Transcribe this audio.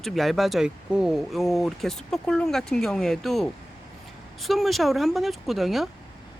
좀 얇아져 있고, 요렇게 슈퍼콜론 같은 경우에도 수돗물 샤워를 한번 해줬거든요.